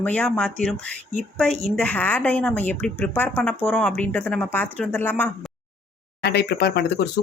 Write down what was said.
மாற்றிடும். இப்போ இந்த ஹேர் டையை நம்ம எப்படி ப்ரிப்பேர் பண்ண போகிறோம் அப்படின்றத நம்ம பார்த்துட்டு வந்துடலாமா? Hair dye prepare பண்ணுறதுக்கு ஒரு.